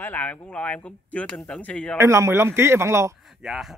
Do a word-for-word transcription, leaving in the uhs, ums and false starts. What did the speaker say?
Mới làm em cũng lo, em cũng chưa tin tưởng Si cho. Em làm mười lăm ki lô gam em vẫn lo. Dạ.